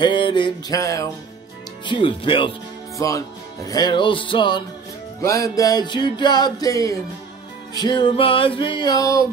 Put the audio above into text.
Head in town. She was built, fun, and had a son. Glad that you dropped in. She reminds me of.